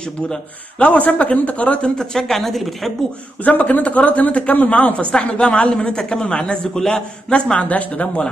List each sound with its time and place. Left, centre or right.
0.7 s speech: left
2.0 s speech: centre
3.4 s speech: left
7.6 s speech: left